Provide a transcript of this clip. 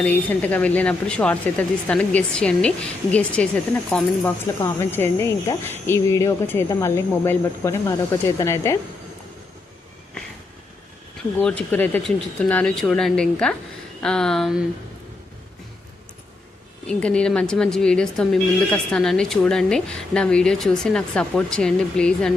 రీసెంట్గా వెళ్ళినప్పుడు షార్ట్స్ అయితే తీస్తాను. గెస్ చేయండి. గెస్ చేసి అయితే నాకు కామెంట్ బాక్స్లో కామెంట్ చేయండి. ఇంకా ఈ వీడియో ఒక చేత మళ్ళీ మొబైల్ పట్టుకొని మరొక చేతనైతే గోరుచిక్కుడు అయితే చుంచుతున్నాను చూడండి. ఇంకా నేను మంచి మంచి వీడియోస్తో మీ ముందుకు వస్తానండి. చూడండి, నా వీడియో చూసి నాకు సపోర్ట్ చేయండి ప్లీజ్ అండి.